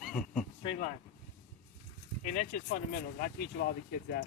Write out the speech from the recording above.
Straight line. And that's just fundamentals. I teach a lot of the kids that.